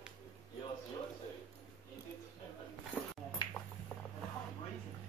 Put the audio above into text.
Your two. You did.